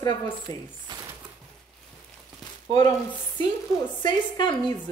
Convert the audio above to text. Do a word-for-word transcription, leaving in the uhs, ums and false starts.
Pra vocês. Foram cinco, seis camisas.